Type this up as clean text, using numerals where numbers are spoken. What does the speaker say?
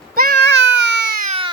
Bye.